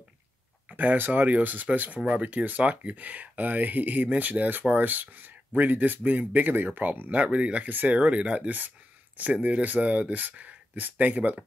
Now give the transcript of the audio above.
Past audios, especially from Robert Kiyosaki, he mentioned that as far as really just being bigger than your problem. Not really, like I said earlier, not just sitting there just thinking about the